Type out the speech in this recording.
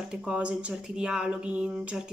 Certe cose, in certi dialoghi, in certi